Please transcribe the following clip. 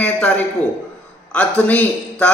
ತಾರೀಕು ಅಥಣಿ.